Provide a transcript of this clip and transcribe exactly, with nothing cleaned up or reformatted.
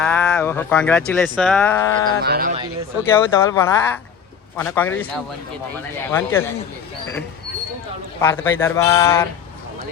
ઓહો, કોંગ્રેચ્યુલેશન. શું કેવું ધવલ ભણા? અને કોંગ્રેચ્યુલેશન વન કે પાર્થભાઈ દરબાર.